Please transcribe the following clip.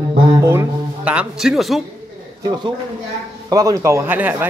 4, 8, 9 quả súp. 9 quả súp. Các bác có nhu cầu hãy liên hệ với.